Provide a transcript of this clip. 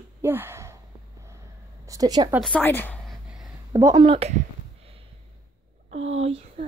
Yeah. Stitch up by the side. The bottom, look. Oh, yeah.